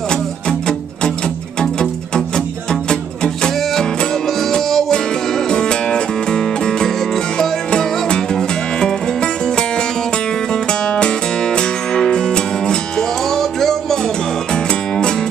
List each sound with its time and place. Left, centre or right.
0.1 s music: centre